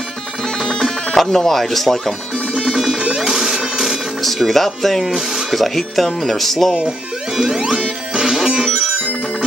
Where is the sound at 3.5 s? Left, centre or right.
Centre.